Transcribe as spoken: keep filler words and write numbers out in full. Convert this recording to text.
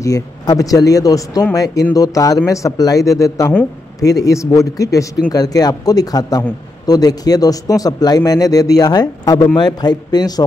अब चलिए दोस्तों, मैं इन दो तार में सप्लाई दे देता हूँ, फिर इस बोर्ड की टेस्टिंग करके आपको दिखाता हूँ। तो देखिए दोस्तों, सप्लाई मैंने दे दिया है। अब मैं फाइव पिन।